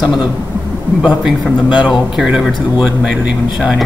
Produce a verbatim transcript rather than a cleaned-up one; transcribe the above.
Some of the buffing from the metal carried over to the wood and made it even shinier.